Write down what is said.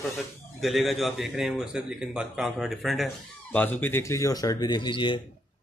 गले का जो आप देख रहे हैं वो ऐसे, लेकिन काम थोड़ा डिफरेंट है। बाजू भी देख लीजिए और शर्ट भी देख लीजिए।